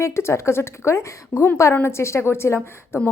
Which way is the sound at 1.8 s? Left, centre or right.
Left.